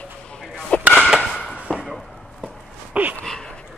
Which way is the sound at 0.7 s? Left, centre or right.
Left.